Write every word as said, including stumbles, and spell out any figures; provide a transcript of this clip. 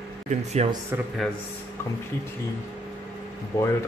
You can see our syrup has completely boiled.